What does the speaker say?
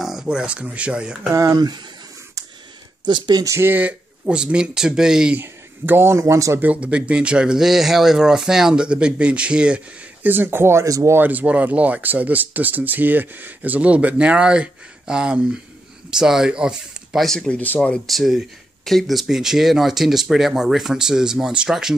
What else can we show you? This bench here was meant to be gone once I built the big bench over there. However, I found that the big bench here isn't quite as wide as what I'd like. So this distance here is a little bit narrow. So I've basically decided to keep this bench here, and I tend to spread out my references, my instructions.